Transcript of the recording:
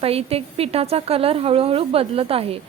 इथे पिठाचा कलर हळूहळू बदलत आहे.